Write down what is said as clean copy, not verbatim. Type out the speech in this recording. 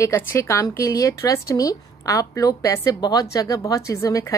एक अच्छे काम के लिए। ट्रस्ट मी, आप लोग पैसे बहुत जगह बहुत चीज़ों में खर्च।